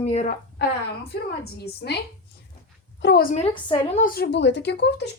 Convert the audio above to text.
М, фірма Disney. Розмір XL. У нас вже були такі кофточки.